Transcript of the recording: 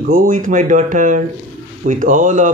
Go with my daughter, with all of.